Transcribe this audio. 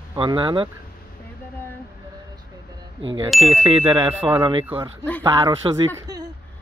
Annának. Federer. Igen, két Federer fan, amikor párosozik.